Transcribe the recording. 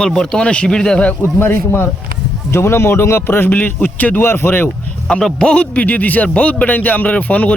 বর্তমানে শিবির দেখা উদমারি তোমার যমুনা মৌডঙ্গা পরেশ বিলি উচ্ছেদ হওয়ার পরেও আমরা বহুত ভিডিও দিছি আর বহুত বেটাইতে আমরা ফোন করি।